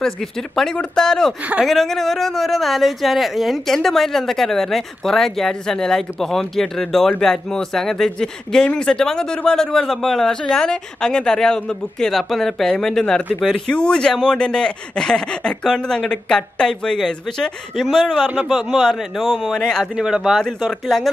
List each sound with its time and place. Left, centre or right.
0.7 s speech: centre
18.5 s speech: centre
18.8 s speech: centre
20.0 s speech: centre
20.3 s speech: centre